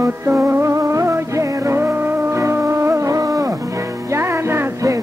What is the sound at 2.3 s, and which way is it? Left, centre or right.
Music, right.